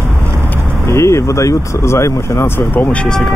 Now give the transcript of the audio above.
И выдают займы, финансовую помощь, если